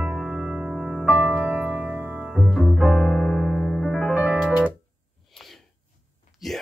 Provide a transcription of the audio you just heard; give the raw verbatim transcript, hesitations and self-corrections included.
Yeah.